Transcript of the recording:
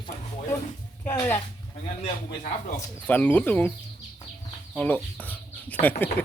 มันโอย แค่อะไร ไม่งั้นเนื้อกูไม่ซับหรอก ฟันหลุดเลยมึง เอาละ